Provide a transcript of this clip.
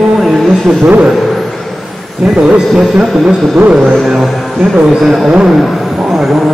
And Mr. Brewer. Kendall is catching up to Mr. Brewer right now. Kendall is that orange car going.